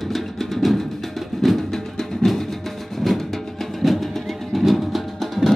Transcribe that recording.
(no speech)